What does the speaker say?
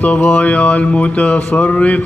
الطبائع المتفرقة.